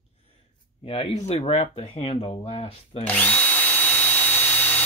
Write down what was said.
Yeah, I usually wrap the handle last thing.